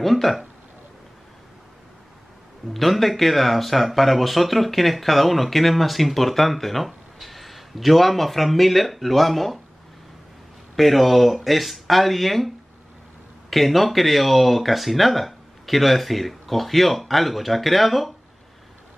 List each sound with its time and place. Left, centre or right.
0.0 s speech: centre
2.7 s speech: centre
10.8 s speech: centre